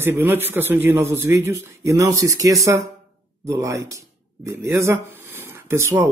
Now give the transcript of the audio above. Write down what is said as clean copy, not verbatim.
Receber notificação de novos vídeos e não se esqueça do like, beleza? Pessoal,